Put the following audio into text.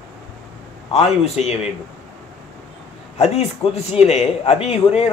ஆய்வு செய்ய வேண்டும். ஹதீஸ் குதுசியிலே அபி ஹுரைரா.